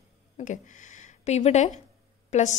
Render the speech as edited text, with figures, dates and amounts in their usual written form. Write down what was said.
Okay, അപ്പോൾ ഇവിടെ plus.